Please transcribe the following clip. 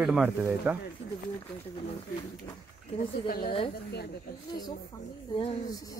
ಮಾಡ್ತದೆ ಆಯ್ತಾ? Can you see the? Yeah.